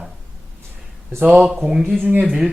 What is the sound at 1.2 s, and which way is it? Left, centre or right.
Speech, right.